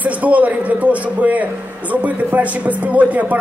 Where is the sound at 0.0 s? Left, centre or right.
Right.